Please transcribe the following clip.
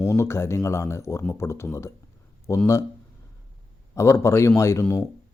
മൂന്ന് കാര്യങ്ങളാണ് ഓർമ്മപ്പെടുത്തുന്നത്. ഒന്ന്, അവർ പറയുമായിരുന്നു,